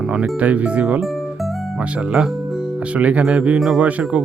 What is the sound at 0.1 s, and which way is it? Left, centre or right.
Speech, right.